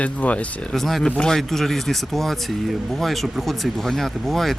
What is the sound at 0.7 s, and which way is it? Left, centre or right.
Speech, centre.